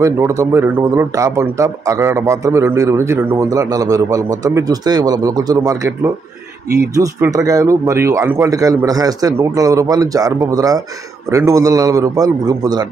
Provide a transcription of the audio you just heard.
190, 200 top and top. అక్కడ మాత్రమే 220 నుంచి 240 రూపాయలు. మొత్తం మీద చూస్తే ఇవాళ ములకలచెరువు మార్కెట్లో ఈ జ్యూస్ ఫిల్టర్ కాయలు మరియు అన్క్వాలిటీ కాయలు మినహాయిస్తే 140 రూపాయల నుంచి ఆరంభ ధర, 240 రూపాయలు ముగింపు ధర.